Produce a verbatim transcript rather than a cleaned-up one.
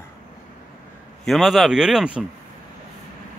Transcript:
Yılmaz abi görüyor musun?